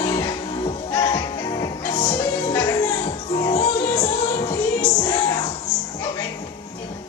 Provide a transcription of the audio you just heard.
No, I feel like the world is in pieces. Okay, ready?